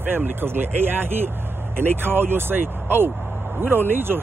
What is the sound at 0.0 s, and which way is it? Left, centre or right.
Speech, right.